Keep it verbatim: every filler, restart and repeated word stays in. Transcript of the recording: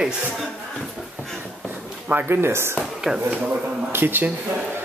My goodness. Got kitchen.